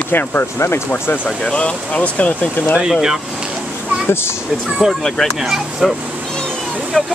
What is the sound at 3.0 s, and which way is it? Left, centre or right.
Speech, centre.